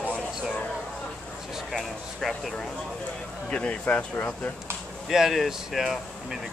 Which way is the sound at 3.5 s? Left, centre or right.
Left.